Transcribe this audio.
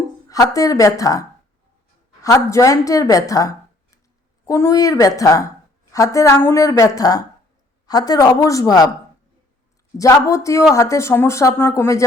হাতের ব্যথা, হাত জয়েন্টের ব্যথা, কনুইয়ের ব্যথা, হাতের আঙুলের ব্যথা, হাতের অবশভাব, যাবতীয় হাতের সমস্যা আপনার কমে যাবে।